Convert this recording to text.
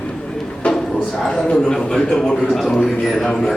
ஒரு சாதாரண நம்ம பெல்ட்டை போட்டுட்டு தொங்குறீங்க, எல்லாம்.